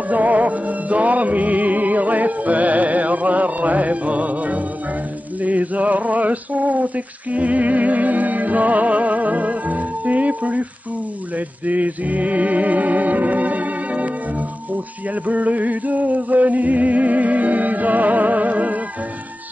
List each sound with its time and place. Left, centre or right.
0.1 s music: right
5.4 s male singing: right
11.3 s music: right
15.2 s music: right